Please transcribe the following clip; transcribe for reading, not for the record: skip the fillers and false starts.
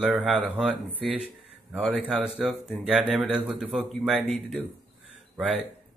Learn how to hunt and fish and all that kind of stuff, then goddamn it, that's what the fuck you might need to do, right?